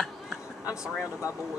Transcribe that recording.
I'm surrounded by boys.